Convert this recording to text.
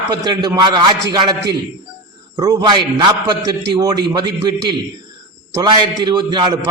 42 மாத ஆட்சி காலத்தில் ரூபாய் 48 கோடி மதிப்பீட்டில் 924.